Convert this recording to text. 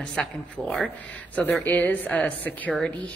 The second floor. So there is a security.